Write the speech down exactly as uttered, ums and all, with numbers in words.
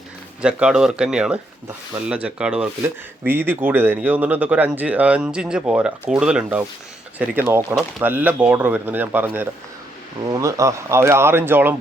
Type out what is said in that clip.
Jacquard work തന്നെയാണ്. എന്താ നല്ല ജക്കാർഡ് വർക്കിൽ വീതി കൂടിയത്. എനിക്ക് തോന്നുന്നു ഇതൊക്കെ ഒരു അഞ്ച് അഞ്ചിഞ്ച് പോരാ, കൂടുതലുണ്ടാവും. ശരിക്കും നോക്കണം. നല്ല ബോർഡർ വരുന്നുണ്ട്. ഞാൻ പറഞ്ഞുതരാം. മൂന്ന് ആ ഒരു ആറിഞ്ചോളം.